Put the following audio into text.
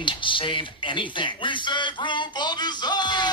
Save anything. We save room for desire.